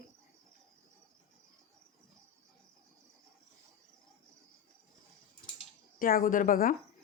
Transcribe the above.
त्या अगोदर बघा.